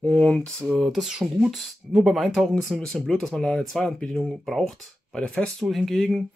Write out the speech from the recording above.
Und das ist schon gut. Nur beim Eintauchen ist es ein bisschen blöd, dass man da eine Zweihandbedienung braucht. Bei der Festool hingegen.